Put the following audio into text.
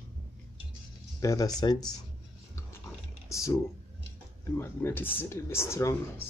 The other sides. So the magnet is really strong.